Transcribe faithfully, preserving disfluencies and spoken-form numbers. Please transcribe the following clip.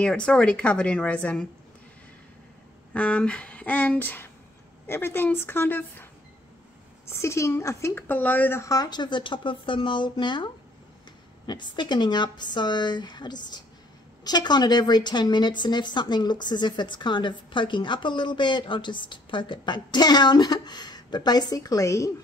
Here it's already covered in resin. Um, and everything's kind of sitting, I think, below the height of the top of the mold now. And it's thickening up, so I just check on it every ten minutes, and if something looks as if it's kind of poking up a little bit, I'll just poke it back down. But basically,